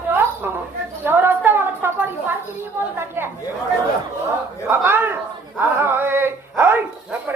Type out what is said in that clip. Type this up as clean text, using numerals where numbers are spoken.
ఎవరు వస్తే వాళ్ళకి సపోర్ట్ ఈ పని తిరిగిపోతుంది అట్లే. బాబా.